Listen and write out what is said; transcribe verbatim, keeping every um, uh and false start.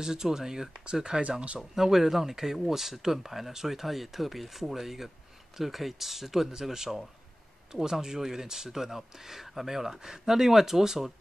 是做成一个这个开掌手。那为了让你可以握持盾牌呢，所以它也特别附了一个这个可以持盾的这个手，握上去就有点迟钝哦。啊，没有啦。那另外左手。